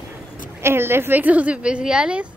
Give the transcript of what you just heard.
El de efectos especiales.